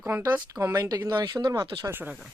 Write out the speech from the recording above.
Contrast কম্বাইনটা কিন্তু অনেক সুন্দর, মাত্র 600 টাকা।